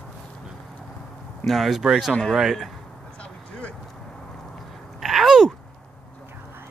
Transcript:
No, his brake's on the right. That's how we do it. Ow!